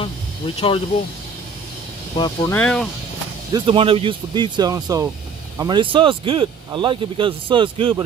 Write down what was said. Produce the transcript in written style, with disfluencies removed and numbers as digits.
Rechargeable. But for now, this is the one that we use for detailing. So, I mean, it sucks good. I like it because it sucks good, but